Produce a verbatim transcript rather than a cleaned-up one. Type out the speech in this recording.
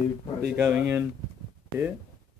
Be going in here.